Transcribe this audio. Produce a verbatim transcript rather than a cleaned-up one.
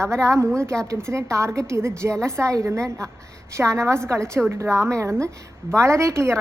അവർ ആ മൂന്ന് ക്യാപ്റ്റൻസിനെ ടാർഗറ്റ് ചെയ്ത് ജലസായിരുന്ന ഷാനവാസ് കളിച്ച ഒരു ഡ്രാമയാണെന്ന് വളരെ ക്ലിയർ.